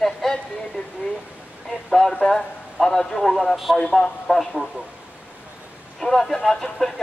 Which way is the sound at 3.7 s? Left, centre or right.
Centre.